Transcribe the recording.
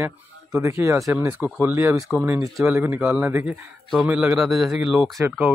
तो देखिए यहाँ से हमने इसको खोल लिया। अब इसको हमने नीचे वाले को निकालना है। देखिए तो हमें लग रहा था जैसे कि लॉक सेट का।